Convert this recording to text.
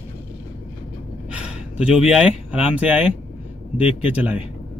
तो जो भी आए आराम से आए, देख के चलाए।